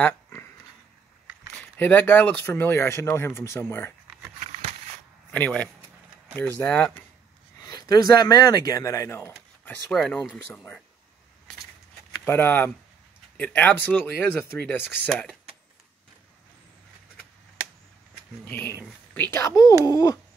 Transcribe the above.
Hey, that guy looks familiar. I should know him from somewhere. Anyway, here's that. There's that man again that I know. I swear I know him from somewhere. But it absolutely is a 3-disc set. Peekaboo!